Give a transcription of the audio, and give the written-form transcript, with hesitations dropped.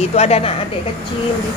Itu ada anak adik kecil di.